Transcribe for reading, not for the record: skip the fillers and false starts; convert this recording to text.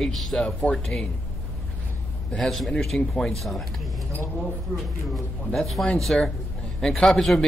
Page 14. It has some interesting points on it. And we'll go through a few of those points. That's fine, sir. And copies will be